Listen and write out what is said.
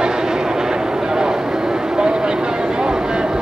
Followed by Kyle Wall.